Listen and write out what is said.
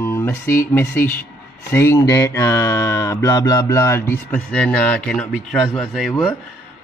Message saying that blah blah blah, this person cannot be trusted whatsoever.